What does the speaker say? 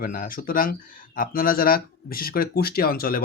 না। সুতরাং আপনারা যারা বিশেষ করে কুষ্টিয়া অঞ্চলে।